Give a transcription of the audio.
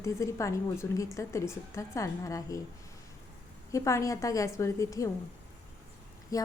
जरी पाणी मोजून घेतलं तरीसुद्धा चालणार आहे. हे पाणी आता गॅसवरती ठेवून या.